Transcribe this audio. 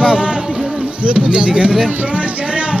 नहीं दिखे रे।